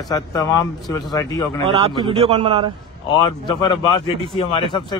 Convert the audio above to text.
साथ तमाम civil society organisation. और आपकी वीडियो कौन बना रहा है? और जफर अब्बास JDC हमारे सबसे।